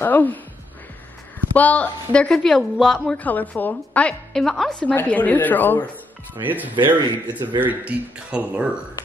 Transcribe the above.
Well, there could be a lot more colorful. It honestly might be a neutral. I mean, it's a very deep color.